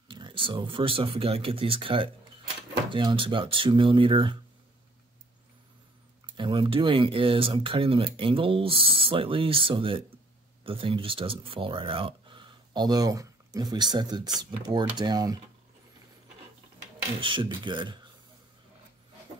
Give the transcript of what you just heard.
All right, so first off, we got to get these cut down to about 2 millimeter. And what I'm doing is I'm cutting them at angles slightly so that the thing just doesn't fall right out. Although, if we set the board down, it should be good.